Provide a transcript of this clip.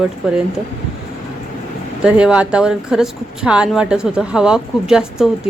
शेवटपर्यंत. तर हे वातावरण खरंच खूप छान वाटत होतं. हवा खूप जास्त होती.